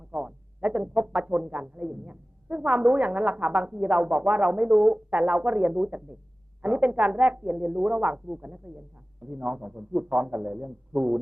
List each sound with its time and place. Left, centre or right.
0.1 s speech: right